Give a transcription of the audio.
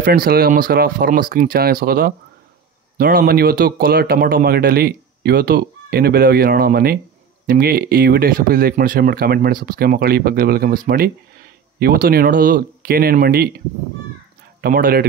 Friends, ಎಲ್ಲರಿಗೂ ನಮಸ್ಕಾರ. Farmers king channel ಸ್ವಾಗತ. ನೋಡೋಣ ಬನ್ನಿ, ಇವತ್ತು ಕೋಲಾರ ಟೊಮಾಟೊ ಮಾರ್ಕೆಟಲ್ಲಿ ಇವತ್ತು ಏನು ಬೆಲೆ ಹೋಗಿದೆ ನೋಡೋಣ ಬನ್ನಿ. ನಿಮಗೆ ಈ ವಿಡಿಯೋ ಇಷ್ಟ ಪ್ಲೀಸ್ ಲೈಕ್ ಮಾಡಿ, ಶೇರ್ ಮಾಡಿ, ಕಾಮೆಂಟ್ ಮಾಡಿ, ಸಬ್ಸ್ಕ್ರೈಬ್ ಮಾಡ್ಕೊಳ್ಳಿ, ಪಕ್ಕದ ಬೆಲ್ ಮಿಸ್ ಮಾಡಿ. ಇವತ್ತು ನೀವು ನೋಡೋದು KNN ಮಂಡಿ ಟೊಮಾಟೊ ರೇಟ್.